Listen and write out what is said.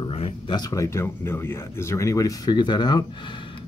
Right? That's what I don't know yet. Is there any way to figure that out?